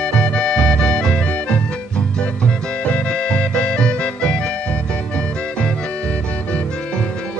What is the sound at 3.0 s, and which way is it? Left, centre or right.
Music, centre.